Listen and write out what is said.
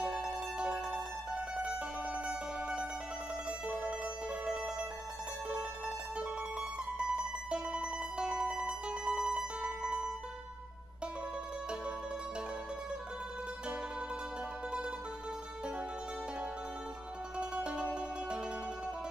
(no speech)